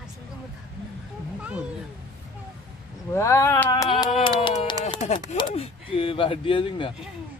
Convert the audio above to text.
बार्थडेया जोंना।